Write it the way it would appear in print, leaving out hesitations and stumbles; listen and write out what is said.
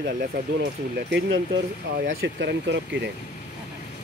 जाल्लें आसा, 2 वर्सां उरल्या, तेजे नंतर ह्या शेतकारान करप कितें?